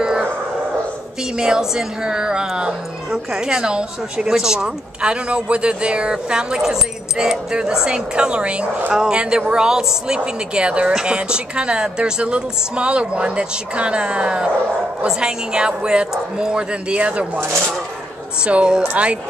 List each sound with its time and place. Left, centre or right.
1.4 s a woman's voice: centre
18.4 s speech: right